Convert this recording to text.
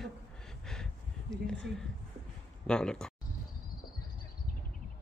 You can see. That look.